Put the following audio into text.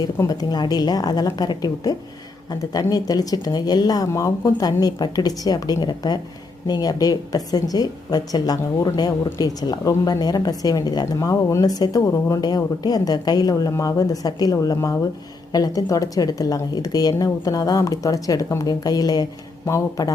இருக்கும் பார்த்திங்களா அடியில், அதெல்லாம் பரட்டி விட்டு அந்த தண்ணியை தெளிச்சிட்டுங்க. எல்லா மாவுக்கும் தண்ணி பட்டுடுச்சு அப்படிங்கிறப்ப நீங்கள் அப்படியே பிசைஞ்சு வச்சிடலாங்க. உருண்டையாக உருட்டி வச்சிடலாம். ரொம்ப நேரம் பிசைய வேண்டியதில்லை. அந்த மாவை ஒன்று சேர்த்து ஒரு உருண்டையாக உருட்டி அந்த கையில் உள்ள மாவு, அந்த சட்டியில் உள்ள மாவு எல்லாத்தையும் தொடச்சி எடுத்துடலாங்க. இதுக்கு எண்ணெய் ஊற்றினா தான் அப்படி தொடச்சி எடுக்க முடியும், கையில் மாவு.